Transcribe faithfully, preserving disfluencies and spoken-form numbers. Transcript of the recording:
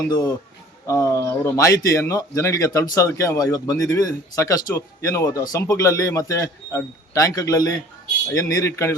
ಒಂದು ಆ, ಅವರ ಮಾಹಿತಿಯನ್ನು ಜನಗಳಿಗೆ ತಲುಪಿಸೋದಕ್ಕೆ ಇವತ್ತು ಬಂದಿದ್ದೀವಿ. ಸಾಕಷ್ಟು ಏನು ಅದು ಸಂಪುಗಳಲ್ಲಿ ಮತ್ತು ಟ್ಯಾಂಕ್ಗಳಲ್ಲಿ ಏನು ನೀರು ಇಟ್ಕೊಂಡಿರ್ತಾರೆ.